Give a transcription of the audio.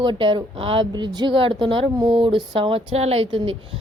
కొట్టారు. ఆ బ్రిడ్జి కడుతున్నారు, 3 సంవత్సరాలు అవుతుంది.